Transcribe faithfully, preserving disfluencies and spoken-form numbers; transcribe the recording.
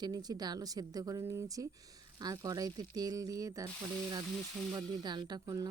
নিয়েছি, ডালও সেদ্ধ করে নিয়েছি। আর কড়াইতে তেল দিয়ে তারপরে রাঁধুনি সোমবার দিয়ে ডালটা করলাম।